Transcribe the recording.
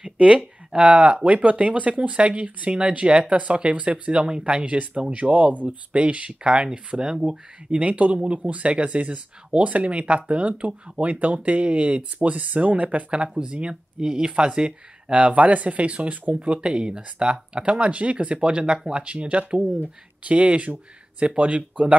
E o whey protein você consegue sim na dieta, só que aí você precisa aumentar a ingestão de ovos, peixe, carne, frango, e nem todo mundo consegue às vezes ou se alimentar tanto, ou então ter disposição, né, para ficar na cozinha e fazer várias refeições com proteínas, tá? Até uma dica, você pode andar com latinha de atum, queijo, você pode andar